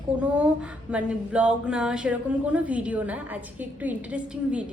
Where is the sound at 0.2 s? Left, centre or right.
Centre.